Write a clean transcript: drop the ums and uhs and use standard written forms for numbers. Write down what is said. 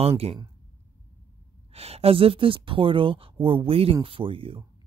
Longing, as if this portal were waiting for you.